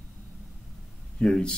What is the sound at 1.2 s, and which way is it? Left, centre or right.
Speech, centre.